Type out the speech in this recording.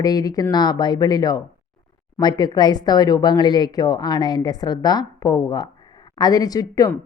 ഇരിക്കുന്ന ബൈബിളിലോ മറ്റ് ക്രൈസ്തവ രൂപങ്ങളിലേക്കോ ആണ് എന്റെ ശ്രദ്ധ പോവുക. അതിനു ചുറ്റും.